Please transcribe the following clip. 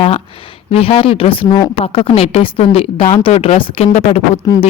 విహారీ డ్రెస్ను పక్కకు నెట్టేస్తుంది. దాంతో డ్రెస్ కింద పడిపోతుంది.